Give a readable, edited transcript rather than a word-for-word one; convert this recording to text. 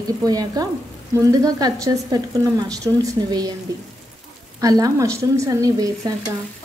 వేగిపోయాక ముందుగా కట్ చేసి పెట్టుకున్న మష్రూమ్స్ని వేయండి. అలా మష్రూమ్స్ అన్నీ వేసాక.